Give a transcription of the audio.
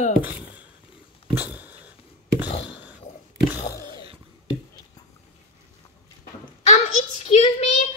Excuse me?